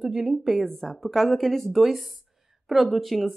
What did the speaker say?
De limpeza, por causa daqueles dois produtinhos.